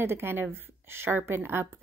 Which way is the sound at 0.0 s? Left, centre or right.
Right.